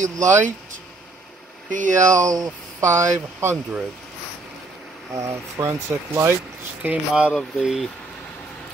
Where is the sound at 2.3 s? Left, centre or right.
Right.